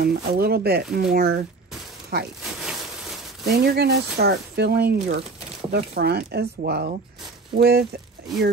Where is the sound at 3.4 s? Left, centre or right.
Right.